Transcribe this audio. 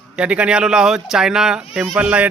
या ठिकाणी आलेलो आहोत चायना टेम्पलला. या.